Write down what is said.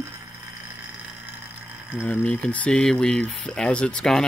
You can see as it's gone